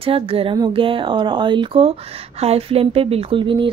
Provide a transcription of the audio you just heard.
अच्छा गर्म हो गया है और ऑयल को हाई फ्लेम पे बिल्कुल भी नहीं।